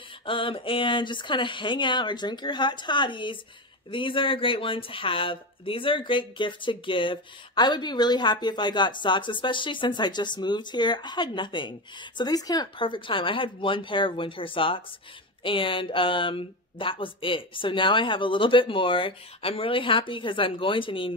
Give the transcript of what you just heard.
And just kind of hang out or drink your hot toddies. These are a great one to have. These are a great gift to give. I would be really happy if I got socks, especially since I just moved here. I had nothing. So these came at perfect time. I had one pair of winter socks, and that was it. So now I have a little bit more. I'm really happy because I'm going to need